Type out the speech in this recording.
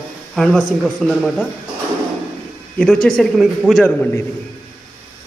Hand wash sink వస్తుందన్నమాట. ఇది వచ్చేసరికి మీకు పూజా రూమ్ అండి ఇది.